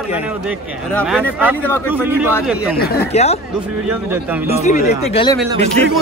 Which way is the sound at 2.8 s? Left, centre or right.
Left.